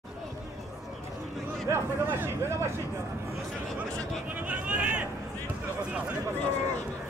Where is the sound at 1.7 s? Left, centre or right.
Right.